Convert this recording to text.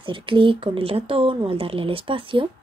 Hacer clic con el ratón o al darle al espacio.